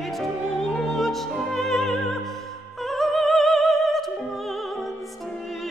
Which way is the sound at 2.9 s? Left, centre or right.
Centre.